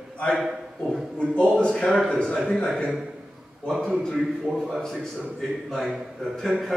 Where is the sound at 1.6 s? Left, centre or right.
Left.